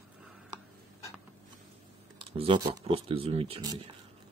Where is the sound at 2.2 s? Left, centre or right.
Centre.